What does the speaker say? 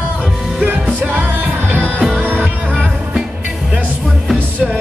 Good time. That's what they say.